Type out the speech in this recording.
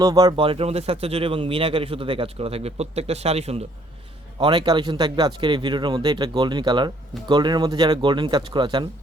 Over বডিটার মধ্যে সাচ্চা জরি এবং মিনাকারি সুতো দিয়ে কাজ করা থাকবে। প্রত্যেকটা শাড়ি সুন্দর, অনেক কালেকশন থাকবে আজকের এই ভিডিওটার মধ্যে। এটা গোল্ডেন কালার, গোল্ডেনের মধ্যে যারা গোল্ডেন কাজ করা চান।